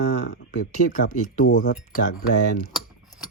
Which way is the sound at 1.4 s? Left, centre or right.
Left.